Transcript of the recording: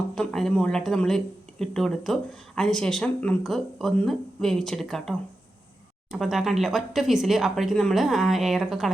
മൊത്തം അതിന്റെ മുകളിലായിട്ട് നമ്മൾ ഇട്ട് കൊടുത്തു. അതിനുശേഷം നമുക്ക് ഒന്ന് വേവിച്ചെടുക്കാം കേട്ടോ. അപ്പോൾ അതാ കണ്ടില്ലേ, ഒറ്റ പീസിൽ അപ്പോഴേക്കും നമ്മൾ എയറൊക്കെ.